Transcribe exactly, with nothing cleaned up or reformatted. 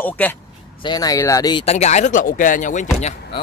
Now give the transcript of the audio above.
Ok. Xe này là đi tán gái rất là ok nha quý anh chị nha. Đó.